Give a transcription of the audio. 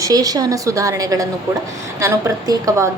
ಶೇಷನ ಸುಧಾರಣೆಗಳನ್ನು ಕೂಡ ನಾನು ಪ್ರತ್ಯೇಕವಾಗಿ.